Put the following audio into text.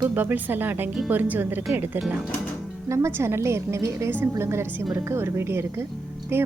Bubbles எல்லாம் அடங்கி பொரிஞ்சு வந்திருக்கு, எடுத்துடலாம். நம்ம சேனலில் ஏற்கனவே ரேஷன் புழுங்கல் அரிசி முறுக்கு ஒரு வீடியோ இருக்குது.